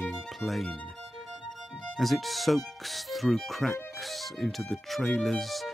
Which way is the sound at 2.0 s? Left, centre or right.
Centre.